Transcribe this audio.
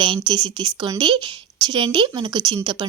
Grind చేసి తీసుకోండి. చూడండి, మనకు చింతపండు.